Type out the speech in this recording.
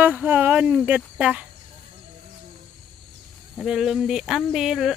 Pohon getah belum diambil.